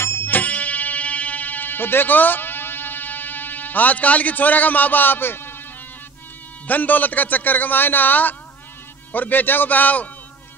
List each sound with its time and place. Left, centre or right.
0.0 s music: left
0.3 s music: left
6.7 s a man's voice: left